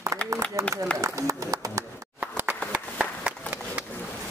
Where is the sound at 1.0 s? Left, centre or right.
Right.